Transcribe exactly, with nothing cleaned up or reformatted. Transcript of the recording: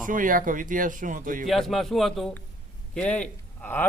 શું એ આખો ઇતિહાસ શું હતો એ? ઇતિહાસમાં શું હતું કે?